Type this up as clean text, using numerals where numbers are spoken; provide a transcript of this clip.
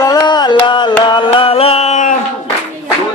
La la la la la.